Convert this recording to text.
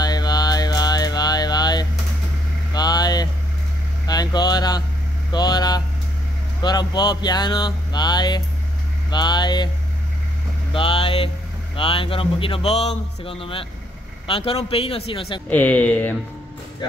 Vai, vai, vai, vai, vai. Vai. Vai ancora, ancora. Ancora un po', piano. Vai. Vai. Vai. Vai, ancora un pochino, boom, secondo me. Ma ancora un pelino, sì, non sei. E.